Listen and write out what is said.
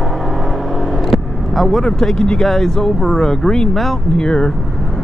I would have taken you guys over Green Mountain here.